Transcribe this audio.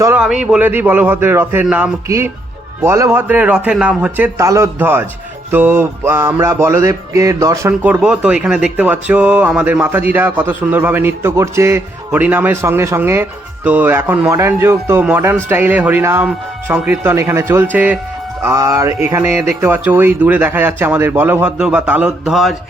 চলো আমি বলে দিই বলভদ্রের রথের নাম কি। বলভদ্রের রথের নাম হচ্ছে তালধ্বজ। তো আমরা বলদেবকে দর্শন করব। তো এখানে দেখতে পাচ্ছ আমাদের মাতাজিরা কত সুন্দরভাবে নৃত্য করছে হরিনামের সঙ্গে সঙ্গে। তো এখন মডার্ন যুগ, তো মডার্ন স্টাইলে হরিনাম সংকীর্তন এখানে চলছে। আর এখানে দেখতে পাচ্ছ ওই দূরে দেখা যাচ্ছে আমাদের বলভদ্র বা তালধ্বজ।